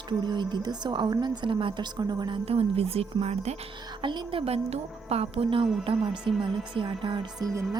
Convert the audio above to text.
Studio ಇದ್ದಿದ್ದು. So ಅವ್ರನ್ನೊಂದು ಸಲ ಮಾತಾಡ್ಸ್ಕೊಂಡು ಹೋಗೋಣ ಅಂತ ಒಂದು ವಿಸಿಟ್ ಮಾಡಿದೆ. ಅಲ್ಲಿಂದ ಬಂದು ಪಾಪುನ ಊಟ ಮಾಡಿಸಿ, ಮಲಗಿಸಿ, ಆಟ ಆಡಿಸಿ ಎಲ್ಲ.